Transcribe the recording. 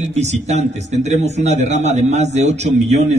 Visitantes. Tendremos una derrama de más de 8 millones.